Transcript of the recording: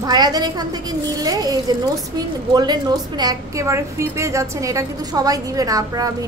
ভাইয়াদের এখান থেকে নিলে এই যে nose pin, golden nose pin একেবারে ফ্রি পেয়ে যাচ্ছেন। এটা কিন্তু সবাই দিবে না, আপনারা।